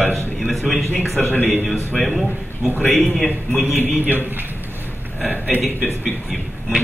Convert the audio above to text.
И на сегодняшний день, к сожалению своему, в Украине мы не видим этих перспектив. Мы